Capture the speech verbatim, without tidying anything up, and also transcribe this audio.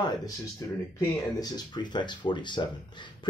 Hi, this is Tutor Nick P, and this is Prefix forty-seven.